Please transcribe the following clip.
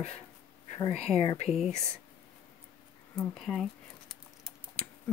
Her hair piece. Okay.